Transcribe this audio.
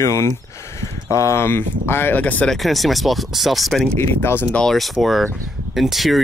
June. Like I said, I couldn't see myself spending $80,000 for interior.